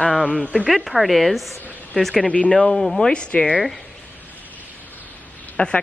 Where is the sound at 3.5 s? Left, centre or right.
Centre.